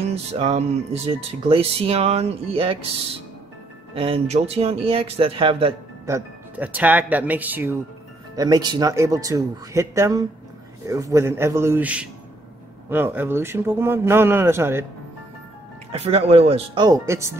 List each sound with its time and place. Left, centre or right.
0.0 s speech: right
3.9 s speech: centre
15.9 s speech: centre